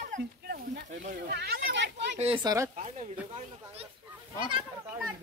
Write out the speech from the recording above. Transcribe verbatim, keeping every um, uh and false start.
ए सरक.